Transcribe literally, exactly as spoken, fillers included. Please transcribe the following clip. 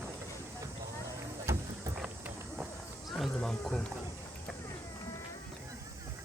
사람도 많고.